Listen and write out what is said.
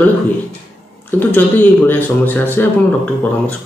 ହୁଏ। କିନ୍ତୁ ଯଦି ଏଇଭଳିଆ ସମସ୍ୟା ଆସେ, ଆପଣ ଡକ୍ଟର ପରାମର୍ଶ।